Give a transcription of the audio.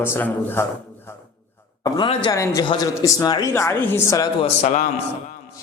ওয়াসাল্লামের উদাহরণ। আপনারা জানেন যে হযরত ইসমাঈল আলাইহিস সালাতু ওয়াসসালাম।